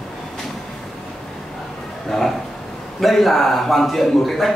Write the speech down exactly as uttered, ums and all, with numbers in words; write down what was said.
Đó. Đây là hoàn thiện một cái tách.